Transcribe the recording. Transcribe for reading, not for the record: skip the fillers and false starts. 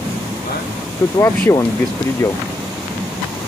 Тут вообще он беспредел.